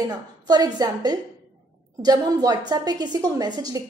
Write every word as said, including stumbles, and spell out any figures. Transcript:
देना। For example, जब हम व्हाट्सएप पे किसी को मैसेज लिखते